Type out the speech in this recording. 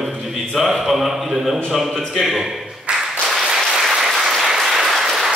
W Gliwicach, pana Ireneusza Luteckiego.